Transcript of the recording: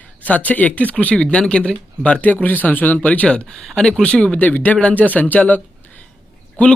731 कृषी विज्ञान केंद्रे, भारतीय कृषी संशोधन परिषद आणि कृषी विद्यापीठांचे संचालक. कुल.